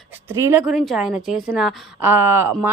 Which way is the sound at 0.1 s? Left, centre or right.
Centre.